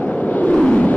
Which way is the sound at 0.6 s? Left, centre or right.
Centre.